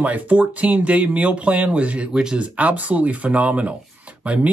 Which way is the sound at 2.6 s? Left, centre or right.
Right.